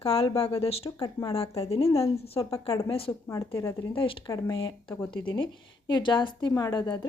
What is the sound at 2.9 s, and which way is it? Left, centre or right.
Speech, left.